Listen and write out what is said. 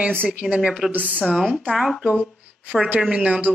Aqui na minha produção, tá? O que eu for terminando.